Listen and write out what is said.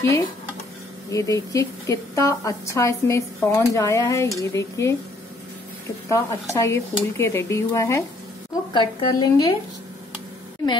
ये देखिए कितना अच्छा इसमें स्पॉन्ज आया है। ये देखिए कितना अच्छा ये फूल के रेडी हुआ है। इसको कट कर लेंगे।